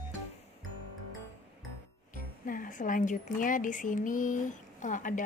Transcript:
Nah, selanjutnya di sini ada